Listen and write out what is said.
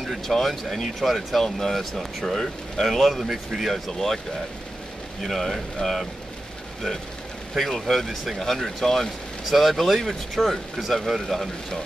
Times and you try to tell them, no, that's not true. And a lot of the myth videos are like that, you know, that people have heard this thing 100 times, so they believe it's true because they've heard it 100 times.